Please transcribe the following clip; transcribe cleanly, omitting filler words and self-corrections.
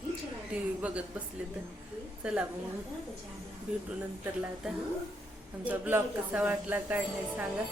TV बघत बसले. तर चला मग, भेटू नंतरला. आता आमचा ब्लॉग कसा वाटला काय नाही सांगा.